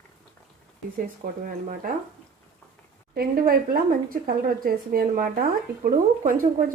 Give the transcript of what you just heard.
తీసేసుకోవటమే అనమాట. రెండు వైపులా మంచి కలర్ వచ్చేసింది అనమాట. ఇప్పుడు కొంచెం కొంచెం.